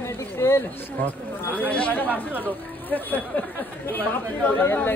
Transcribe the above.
Spark.